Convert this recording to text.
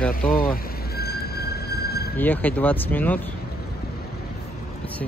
Готово. Ехать 20 минут.